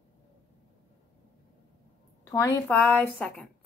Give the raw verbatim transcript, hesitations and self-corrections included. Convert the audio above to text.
twenty-five seconds.